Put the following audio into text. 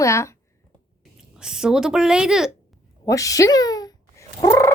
뭐야? 소드 블레이드 워싱.